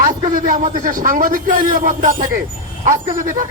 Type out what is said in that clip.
আজকে যদি আমাদের দেশের সাংবাদিকরাই নিরাপদ না থাকে, আজকে যদি